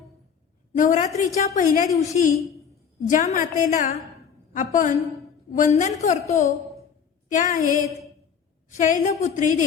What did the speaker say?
नवरात्रीच्या पहिल्या दिवशी ज्या मातेला आपण वंदन करतो त्या आहेत शैलपुत्री.